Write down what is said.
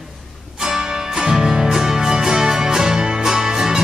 (no speech)